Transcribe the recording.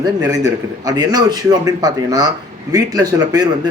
நிறைந்திருக்குது. அது என்ன விஷயம் அப்படின்னு பார்த்தீங்கன்னா, வீட்டில் சில பேர் வந்து